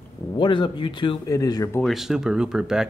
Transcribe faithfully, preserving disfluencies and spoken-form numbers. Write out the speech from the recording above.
What is up, YouTube? It is your boy Super Rupert back.